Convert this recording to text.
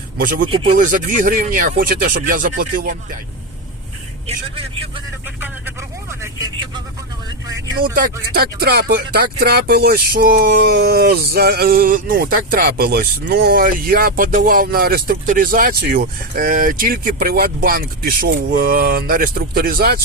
Може, ви купили за 2 гривні, а хочете, щоб я заплатив вам 5. Я кажу, якщо б ви не допускали заборгованості, якщо б ви виконували своє Ну так трапилось, що ну так трапилось. Но я подавав на реструктуризацію, тільки Приватбанк пішов на реструктуризацію.